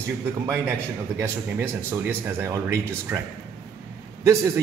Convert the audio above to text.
Due to the combined action of the gastrocnemius and soleus, as I already described. This is the